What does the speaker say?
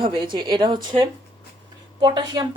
যে এটা হচ্ছে পটাশিয়াম।